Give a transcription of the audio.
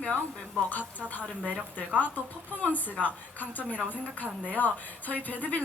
명 멤버 각자 다른 매력들과 또 퍼포먼스가 강점이라고 생각하는데요. 저희 배드빌.